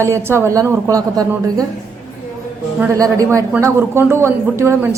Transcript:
ಹೆಚ್ಚ ಅವೆಲ್ಲನೂ ಹುರ್ಕೊಳಕತ್ತಾರ ನೋಡ್ರಿ. ಈಗ ನೋಡಿ, ಎಲ್ಲ ರೆಡಿ ಮಾಡ್ಕೊಂಡ ಹುರ್ಕೊಂಡು ಒಂದು ಬುಟ್ಟಿ ಒಳಗೆ.